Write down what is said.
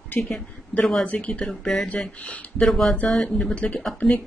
ठीक है, दरवाजे की तरफ बैठ जाए। दरवाज़ा मतलब कि अपने।